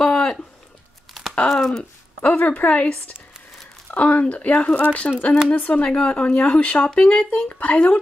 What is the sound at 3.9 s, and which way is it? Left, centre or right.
Speech, left.